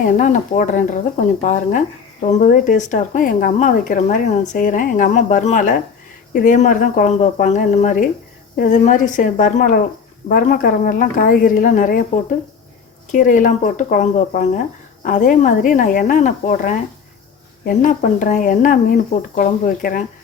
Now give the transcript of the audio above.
என்னென்ன போடுறேன்றதை கொஞ்சம் பாருங்கள். ரொம்பவே டேஸ்ட்டாக இருக்கும். எங்கள் அம்மா வைக்கிற மாதிரி நான் செய்கிறேன். எங்கள் அம்மா பர்மாவில் இதே மாதிரி தான் குழம்பு வைப்பாங்க. இந்த மாதிரி இது மாதிரி பர்மாக்காரங்கெல்லாம் காய்கறிலாம் நிறைய போட்டு கீரையெல்லாம் போட்டு குழம்பு வைப்பாங்க. அதே மாதிரி நான் என்னென்ன போடுறேன், என்ன பண்ணுறேன், என்ன மீன் போட்டு குழம்பு வைக்கிறேன்.